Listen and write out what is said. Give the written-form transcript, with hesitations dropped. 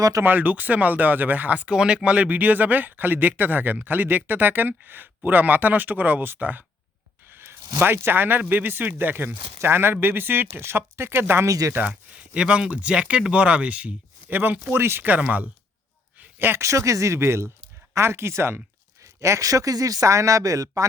মাত্র মাল ঢুকছে, মাল দেওয়া যাবে। আজকে অনেক মালের ভিডিও যাবে, খালি দেখতে থাকেন, খালি দেখতে থাকেন, পুরা মাথা নষ্ট করা অবস্থা। ভাই চায়নার বেবি সুইট দেখেন, চায়নার বেবি সুইট সব থেকে দামি যেটা, এবং জ্যাকেট ভরা বেশি এবং পরিষ্কার মাল। 100 কেজির বেল, আর কি চান? 100 কেজির চায়না বেল।